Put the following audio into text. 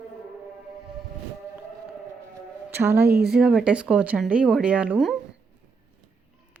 చాలా ఈజీగా పెట్టేసుకోవచ్చండి వడియాలు.